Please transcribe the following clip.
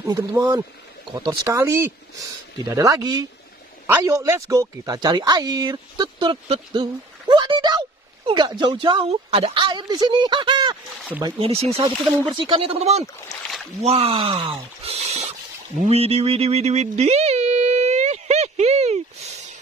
Ini teman-teman, kotor sekali. Tidak ada lagi. Ayo, let's go, kita cari air. Tut, tut, tut, tut. Wadidaw, nggak jauh-jauh, ada air di sini. Sebaiknya di sini saja kita membersihkannya teman-teman. Wow. Widih, widih, widih, widih.